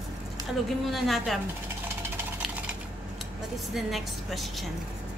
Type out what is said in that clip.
Alugin muna natin. What is the next question?